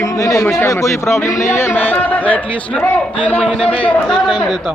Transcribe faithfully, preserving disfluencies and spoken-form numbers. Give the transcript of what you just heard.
नहीं नहीं, उसमें कोई प्रॉब्लम नहीं है। मैं एटलीस्ट तीन महीने में एक टाइम देता हूँ।